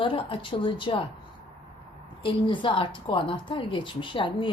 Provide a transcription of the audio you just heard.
Açılacağı. Elinize artık o anahtar geçmiş. Yani